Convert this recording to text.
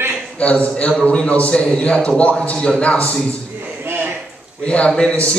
As Elder Reno said, you have to walk into your now season. We have many seasons.